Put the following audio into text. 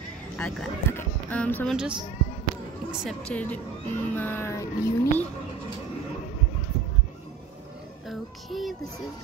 I like that. Okay. Someone just accepted my uni. Okay, this is